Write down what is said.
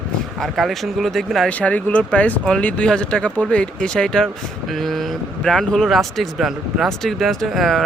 আর কালেকশনগুলো দেখবেন। আর এই শাড়িগুলোর প্রাইস অনলি 2000 টাকা পড়বে। এই শাড়িটার ব্র্যান্ড হলো রাস্টেক্স ব্র্যান্ড। রাস্টেক্স ব্র্যান্ড।